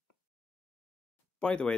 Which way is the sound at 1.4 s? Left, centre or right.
Centre.